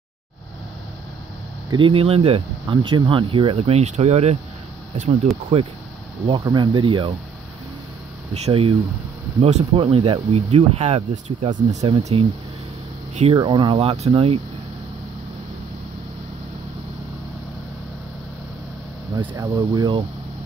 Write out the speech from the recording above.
Good evening, Linda. I'm Jim Hunt here at LaGrange Toyota. I just want to do a quick walk around video to show you, most importantly, that we do have this 2017 here on our lot tonight. Nice alloy wheel.